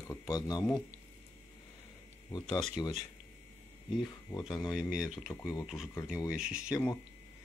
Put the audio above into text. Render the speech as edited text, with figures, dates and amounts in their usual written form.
Вот по одному вытаскивать их. Вот оно имеет вот такую вот уже корневую систему.